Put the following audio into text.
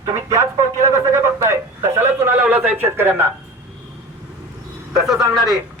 तुम्ही त्याच पावतीला कसं काय बघताय? कशाला चुना लावला साहेब शेतकऱ्यांना? कसं सांगणार आहे?